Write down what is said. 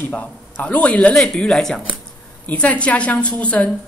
胞。好，如果以人类比喻来讲，你在家乡出生。